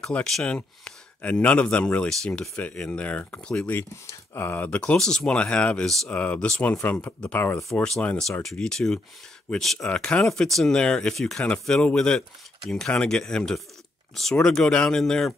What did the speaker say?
Collection, and none of them really seem to fit in there completely. The closest one I have is this one from the Power of the Force line, this R2-D2, which kind of fits in there. If you kind of fiddle with it, you can kind of get him to sort of go down in there.